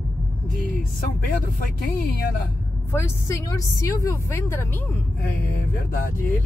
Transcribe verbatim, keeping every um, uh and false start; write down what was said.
De São Pedro foi quem, Ana? Foi o senhor Silvio Vendramin? É verdade, ele.